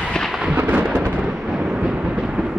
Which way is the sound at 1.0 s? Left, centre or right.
Centre.